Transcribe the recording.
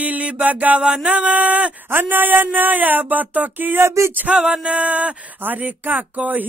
बगावनवा नया नया बतकिया बिछावना, अरे का कही।